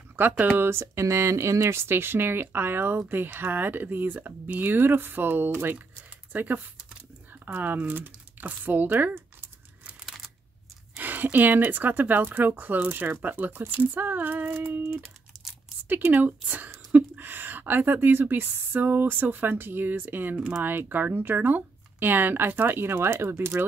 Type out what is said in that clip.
Got those. And then in their stationery aisle, they had these beautiful, like, it's like a folder. And it's got the Velcro closure, but look what's inside. Sticky notes. I thought these would be so, so fun to use in my garden journal. And I thought, you know what, it would be really